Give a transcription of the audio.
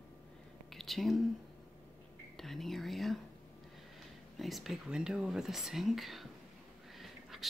Kitchen, dining area. Nice big window over the sink.